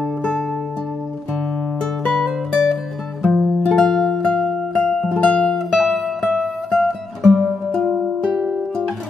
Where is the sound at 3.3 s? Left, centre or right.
Centre.